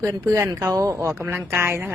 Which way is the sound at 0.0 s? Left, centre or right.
Right.